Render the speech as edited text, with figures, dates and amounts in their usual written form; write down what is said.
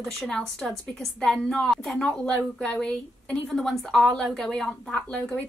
The Chanel studs, because they're not logo-y, and even the ones that are logo-y aren't that logo-y.